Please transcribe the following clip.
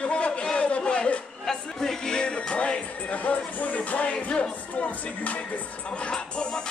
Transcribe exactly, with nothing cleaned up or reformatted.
Your fucking hands up right here. That's Pinky in the brain. It hurts when it rains. Yeah. Storm to you niggas. I'm hot, but my.